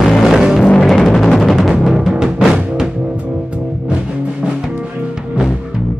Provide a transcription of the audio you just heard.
(no speech)